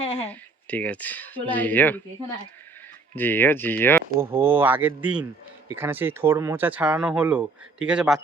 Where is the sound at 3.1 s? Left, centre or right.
Centre.